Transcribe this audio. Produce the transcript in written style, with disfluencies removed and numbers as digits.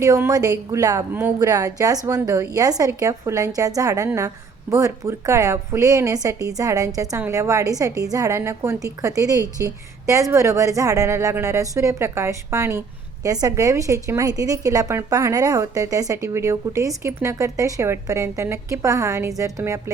व्हिडिओमध्ये गुलाब, मोगरा, जास्वंद यासारख्या फुलांच्या झाडांना भरपूर कळ्या फुले येण्यासाठी, झाडांच्या चांगल्या वाढीसाठी झाडांना कोणती खते द्यायची, त्याचबरोबर झाडांना लागणारा सूर्यप्रकाश, पाणी या सगळ्या विषयाची माहिती देखील आपण पाहणार आहोत. तर त्यासाठी व्हिडिओ कुठेही स्किप न करता शेवटपर्यंत नक्की पहा. आणि जर तुम्ही आपल्या